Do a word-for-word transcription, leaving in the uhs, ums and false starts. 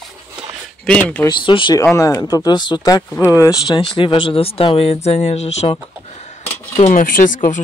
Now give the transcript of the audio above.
Pimpuś, sushi, one po prostu tak były szczęśliwe, że dostały jedzenie, że szok. Tu my wszystko wrzuciliśmy.